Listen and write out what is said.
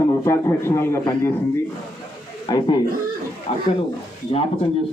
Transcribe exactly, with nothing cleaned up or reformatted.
ఉపాధ్యక్షురాలుగా పనిచేసింది. అయితే అక్కను జ్ఞాపకం చేసుకు.